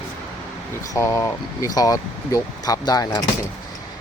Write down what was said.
มีคอยกพับได้นะครับนี่